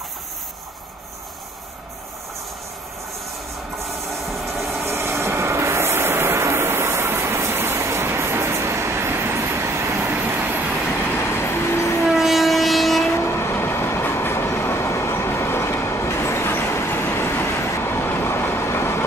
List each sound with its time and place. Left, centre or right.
3.7 s train: centre
4.8 s vehicle: right
11.1 s train: left
12.1 s train: centre
13.1 s train: left